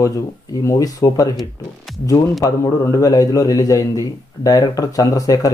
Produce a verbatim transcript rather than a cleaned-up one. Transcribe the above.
రోజు ఈ movie super hit. June పదమూడు రెండు వేల ఐదులో రిలీజ్ అయింది. డైరెక్టర్ చంద్రశేఖర్.